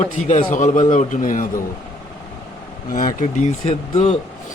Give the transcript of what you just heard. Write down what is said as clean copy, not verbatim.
ঠিক আছে, সকালবেলা ওর জন্য এনে দেবো। একটা ডিম সেদ্ধ।